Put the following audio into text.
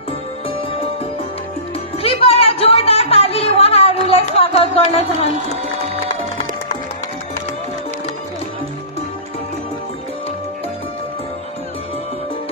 कृपया जोरदार तालीले उहाँहरूलाई स्वागत गर्न चाहन्छु।